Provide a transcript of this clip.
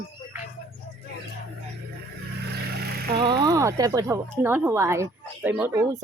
อ๋อ แต่เปิ้นน้อมถวายไปหมด โอ้